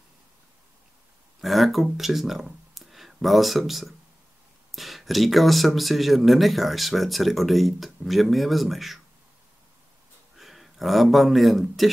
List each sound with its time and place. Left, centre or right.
1.4 s speech: centre
10.3 s speech: centre